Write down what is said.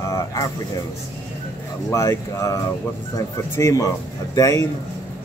Africans, like, what's his name, Fatima, Adane.